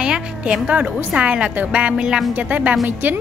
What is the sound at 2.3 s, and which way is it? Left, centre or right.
Speech, right.